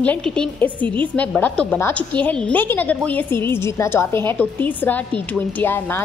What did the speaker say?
England की team इस series में बढ़त तो बना चुकी है, लेकिन अगर वो ये सीरीज जीतना चाहते हैं तो तीसरा T20I match.